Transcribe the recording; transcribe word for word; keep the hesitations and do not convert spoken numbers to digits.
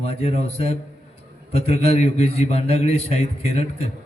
वाजे रावसाहेब, पत्रकार योगेशजी बांडागळे, शाहिद खेरटकर.